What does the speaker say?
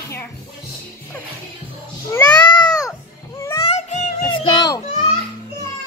Here. No! Let's go.